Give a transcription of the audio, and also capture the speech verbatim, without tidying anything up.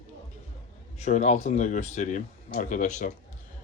Şöyle altını da göstereyim arkadaşlar.